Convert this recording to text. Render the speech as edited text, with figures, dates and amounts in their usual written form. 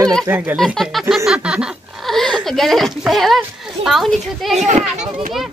लगते हैं गले। गले लगते हैं, बस पाँव नहीं छूते हैं।